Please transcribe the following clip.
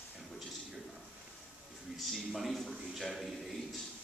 and which is earmarked. If you receive money for HIV and AIDS,